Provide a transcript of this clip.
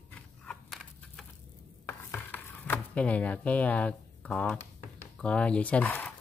Cái này là cái cọ vệ sinh.